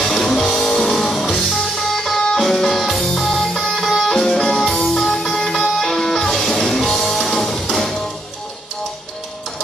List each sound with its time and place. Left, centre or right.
0.0 s music: centre
4.1 s music: centre